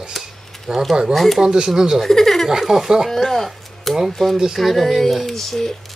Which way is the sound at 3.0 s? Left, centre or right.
Centre.